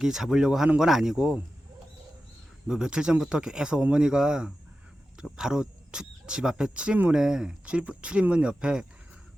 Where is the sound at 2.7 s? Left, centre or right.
Centre.